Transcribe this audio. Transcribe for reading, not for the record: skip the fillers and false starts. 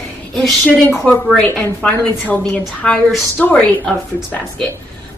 It should incorporate and finally tell the entire story of Fruits Basket.